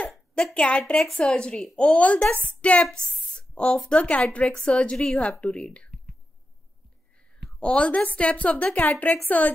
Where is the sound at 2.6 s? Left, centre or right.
Left.